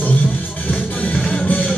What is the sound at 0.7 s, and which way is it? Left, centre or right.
Music, left.